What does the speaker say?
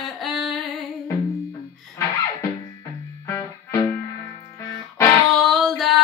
All.